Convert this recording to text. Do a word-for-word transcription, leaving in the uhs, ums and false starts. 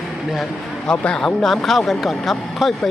นะฮะเอาไปหาห้องน้ำเข้ากันก่อนครับ ค่อยไป